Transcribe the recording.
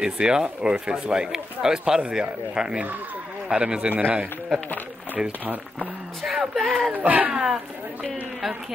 Is the art or if it's like, oh, it's part of the art. Apparently, Adam is in the know. It is part. Ciao, bella! Okay.